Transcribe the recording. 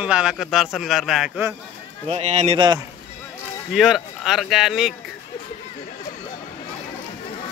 बाबाको दर्शन गर्न आएको र यहाँनिर प्योर अर्ग्यानिक।